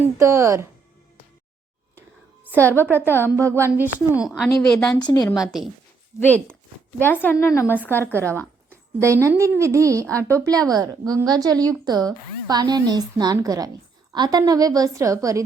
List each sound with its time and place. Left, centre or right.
0.2 s speech: centre
3.1 s speech: centre
3.3 s a woman's voice: centre
4.9 s speech: centre
5.4 s a woman's voice: centre
7.0 s speech: centre
9.0 s speech: centre